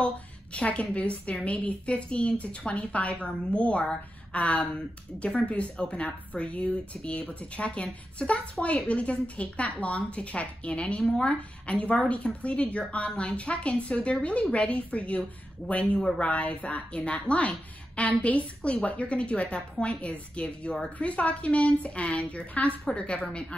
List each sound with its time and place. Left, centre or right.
0.0 s speech: left